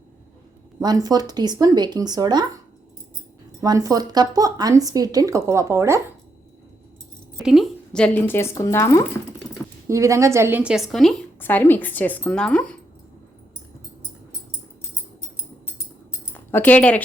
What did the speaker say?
1/4 teaspoon baking soda, 1/4 cup unsweetened cocoa powder. వీటిని జల్లించేసుకుందాము. ఈ విధంగా జల్లించేసుకొని ఒకసారి మిక్స్ చేసుకుందాము. ఒకే డైరెక్షన్.